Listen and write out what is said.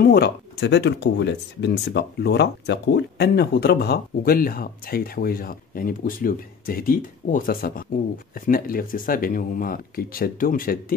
مورا تبادل القبلات بالنسبة لورا تقول انه ضربها وقال لها تحيد حوايجها، يعني بأسلوب تهديد، واغتصبها. وأثناء الاغتصاب يعني هما كيتشادوا مشادين.